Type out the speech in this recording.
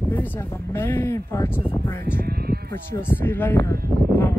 These are the main parts of the bridge, which you'll see later how